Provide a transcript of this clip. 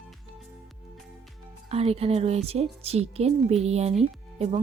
আর এখানে রয়েছে চিকেন বিরিয়ানি এবং।